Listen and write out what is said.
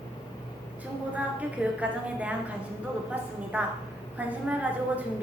중고등학교 교육과정에 대한 관심도 높았습니다. 관심을 가지고 준비.